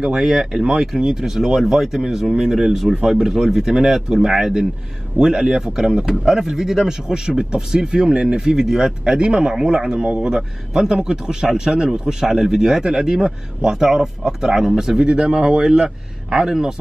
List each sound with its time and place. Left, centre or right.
0.0 s a man's voice: right
0.3 s a man's voice: centre
9.0 s a man's voice: right
15.0 s a man's voice: right